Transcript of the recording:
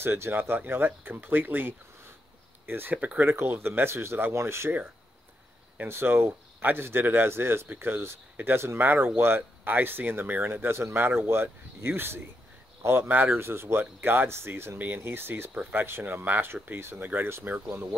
And I thought, you know, that completely is hypocritical of the message that I want to share. And so I just did it as is, because it doesn't matter what I see in the mirror, and it doesn't matter what you see. All that matters is what God sees in me, and he sees perfection and a masterpiece and the greatest miracle in the world.